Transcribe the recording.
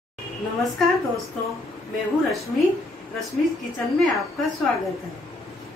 नमस्कार दोस्तों, मैं हूँ रश्मि। रश्मि किचन में आपका स्वागत है।